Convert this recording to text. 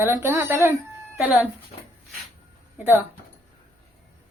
Talon ka nga, talon. Talon. Ito.